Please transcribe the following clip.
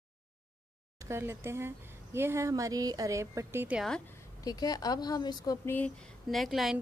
कर लेते हैं। ये है हमारी अरेब पट्टी तैयार, ठीक है। अब हम इसको अपनी नेक लाइन।